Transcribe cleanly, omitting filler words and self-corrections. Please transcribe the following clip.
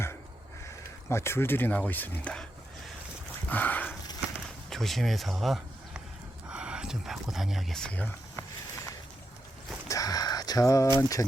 막 줄줄이 나고 있습니다. 조심해서 좀 받고 다녀야겠어요. 자, 천천히.